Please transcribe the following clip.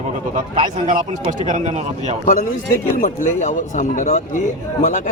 बघत होतात. काय सांगाल आपण, स्पष्टीकरण देणार आहोत यावर? फडणवीस देखील म्हटले या संदर्भात की मला काय.